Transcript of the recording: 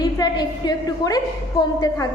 Fat একটু একটু করে কমতে থাকবে।